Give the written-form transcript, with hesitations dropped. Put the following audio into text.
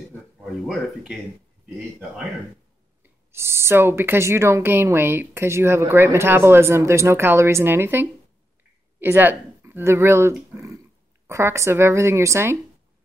Well, you would if you ate the iron. So because you don't gain weight, because you have a great metabolism, there's no calories in anything? Is that the real crux of everything you're saying?